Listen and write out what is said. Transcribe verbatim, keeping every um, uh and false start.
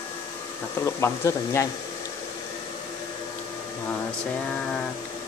Là tốc độ bắn rất là nhanh và sẽ.